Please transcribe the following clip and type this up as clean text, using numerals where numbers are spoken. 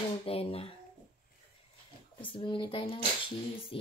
Yung tena. Tapos bumili tayo ng cheese.